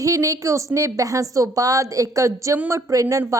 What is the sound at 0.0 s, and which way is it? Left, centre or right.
A woman's voice, right.